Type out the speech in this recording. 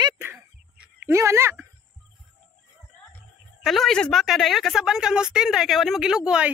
Inyo ana. Kaluoy sa baka dayo kasaban kang hostin day kay wa nimo gilugway.